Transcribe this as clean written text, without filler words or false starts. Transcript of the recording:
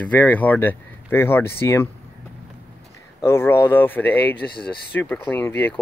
Very hard to see them. Overall though, for the age, this is a super clean vehicle.